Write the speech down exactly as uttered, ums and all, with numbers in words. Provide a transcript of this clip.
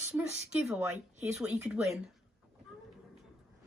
Christmas giveaway. Here's what you could win.